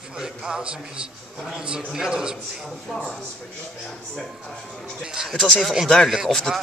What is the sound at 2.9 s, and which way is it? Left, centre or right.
Speech, centre.